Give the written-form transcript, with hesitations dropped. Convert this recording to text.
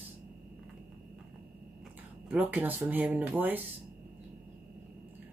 Blocking us from hearing the voice.